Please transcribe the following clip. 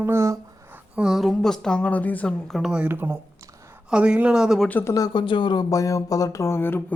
ரொம்ப ஸ்ட்ராங்கான ரீசன் கண்டிப்பாக இருக்கணும். அது இல்லைனாத பட்சத்தில் கொஞ்சம் ஒரு பயம், பதற்றம், வெறுப்பு.